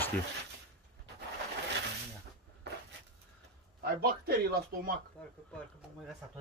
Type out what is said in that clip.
Știe. Ai bacterii la stomac. Parcă mă mai lăsat.